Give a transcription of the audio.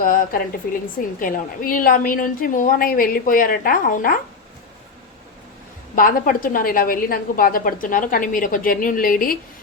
Current feelings ఇంకా ఎలా ఉన్నాయి? వీళ్ళు మీ నుంచి మూవ్ ఆన్ అయ్యి వెళ్ళిపోయారట, అవునా? బాధపడుతున్నారు, ఇలా వెళ్ళినందుకు బాధపడుతున్నారు. కానీ మీరు ఒక జెన్యున్ లేడీ.